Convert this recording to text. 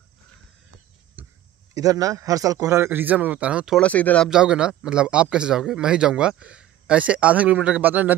इधर ना हर साल कोहरा, रीज़न मैं बता रहा हूँ, थोड़ा सा इधर आप जाओगे ना, मतलब आप कैसे जाओगे, मैं ही जाऊँगा, ऐसे आधा किलोमीटर के बाद ना।